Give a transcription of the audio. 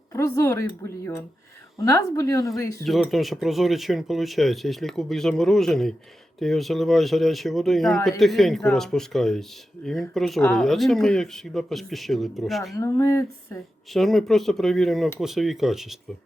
Прозорий бульйон. У нас бульйон вийшов. Дело в тому, що прозорий чи він виходить. Якщо кубик заморожений, ти його заливаєш гарячою водою, і він потихеньку розпускається. І він прозорий. А це ми, як завжди, поспішили трошки. Да, ну ми це. Зараз ми просто перевіримо на вкусові качества.